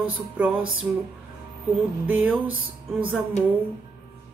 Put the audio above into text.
Nosso próximo como Deus nos amou.